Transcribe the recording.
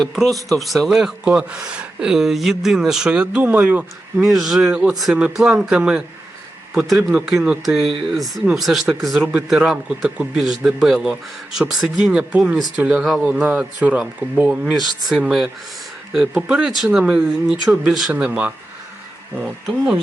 Просто, все легко. Єдине, що я думаю, між оцими планками потрібно кинути, ну, все ж таки зробити рамку таку більш дебелу, щоб сидіння повністю лягало на цю рамку, бо між цими поперечинами нічого більше нема. От, тому.